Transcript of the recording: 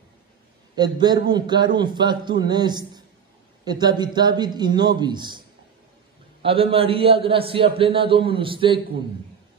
Et Verbum carum factum est, et habitavit in nobis. Ave Maria, gratia plena, Dominus tecum.